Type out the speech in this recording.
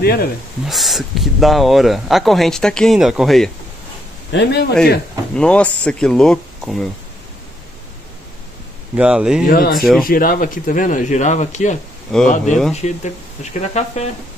Velho. Nossa, que da hora. A corrente tá aqui ainda, a correia. É mesmo aqui, ó. Nossa, que louco, meu. Galera do céu. Acho que girava aqui, tá vendo? Girava aqui, ó. Lá dentro, cheio de, acho que era café.